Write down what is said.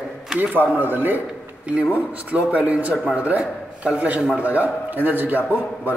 ಈ ಫಾರ್ಮುಲಾದಲ್ಲಿ ಇಲ್ಲಿ ನೀವು slope value insert ಮಾಡಿದ್ರೆ, ಕ್ಯಾಲ್ಕುಲೇಷನ್ ಮಾಡಿದಾಗ ಎನರ್ಜಿ ಗ್ಯಾಪು ಬರುತ್ತೆ.